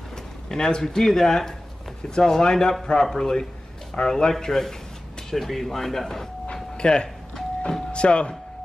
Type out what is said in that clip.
And as we do that, if it's all lined up properly, our electric should be lined up. Okay, so